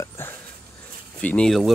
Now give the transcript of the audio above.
If you need a little